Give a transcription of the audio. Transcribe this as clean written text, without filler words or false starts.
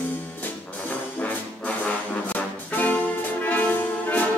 (no speech)